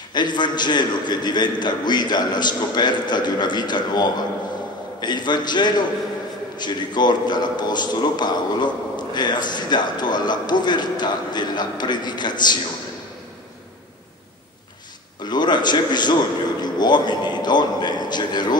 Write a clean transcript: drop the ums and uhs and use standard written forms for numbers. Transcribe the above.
È il Vangelo che diventa guida alla scoperta di una vita nuova. E il Vangelo, ci ricorda l'Apostolo Paolo, è affidato alla povertà della predicazione. Allora c'è bisogno di uomini, donne generosi.